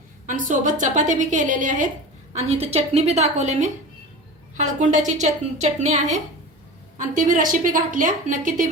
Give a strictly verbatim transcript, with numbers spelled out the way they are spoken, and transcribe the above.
आणि सोबत चपात्या बी केलेली आहेत. आणि इथं चटणी बी दाखवले मी, हळकुंडाची चट चटणी आहे आणि ती बी रेसिपी घातल्या नक्की ती.